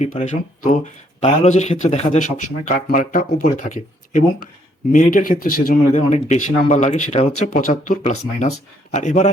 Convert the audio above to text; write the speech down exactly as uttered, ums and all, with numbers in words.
Preparation. তো বায়োলজির ক্ষেত্রে দেখা যায় সবসময় কাটমার্কটা উপরে থাকে এবং মেরিটের ক্ষেত্রে সেজন্য এদের অনেক বেশি নাম্বার লাগে, সেটা হচ্ছে পঁচাত্তর প্লাস মাইনাস। আর এবার।